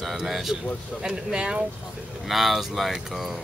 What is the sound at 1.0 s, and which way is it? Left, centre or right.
Speech, centre.